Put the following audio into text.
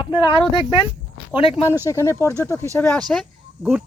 আপনারা আরও দেখবেন অনেক মানুষ এখানে পর্যটক হিসেবে আসে ঘুরতে।